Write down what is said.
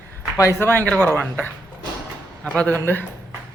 പൈസ ഭയങ്കര കുറവാണ് കേട്ടോ. അപ്പോൾ അതുകൊണ്ട്.